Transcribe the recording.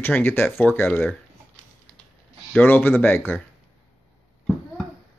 Try and get that fork out of there. Don't open the bag, Claire.